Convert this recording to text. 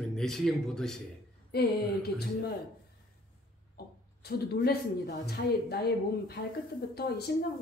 내시경 보듯이. 예, 이렇게 그러죠. 정말 저도 놀랬습니다. 나의 몸 발끝부터 이 심장.